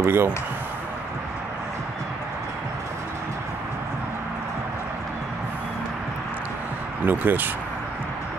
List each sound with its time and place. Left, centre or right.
0.0 s speech: right
7.1 s speech: right